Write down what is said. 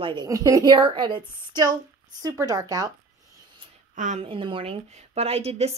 Lighting in here, and it's still super dark out in the morning. But I did this